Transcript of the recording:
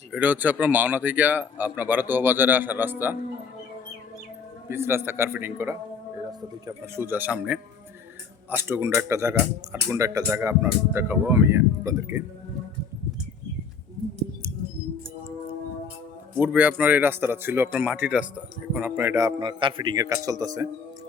এটা হচ্ছে আপনার মাওনা থেকে আপনার বারাতোয়া বাজারে আসার রাস্তা, পিচ রাস্তা কার্পেটিং করা। এই রাস্তা থেকে আপনার সোজা সামনে 8 গুন্ডা একটা জায়গা, 8 গুন্ডা একটা জায়গা আপনার দেখাবো আমি আপনাদেরকে। পূর্বে আপনার এই রাস্তাটা ছিল আপনার মাটির রাস্তা, এখন আপনার এটা আপনার কার্পেটিং এর কাজ চলতেছে।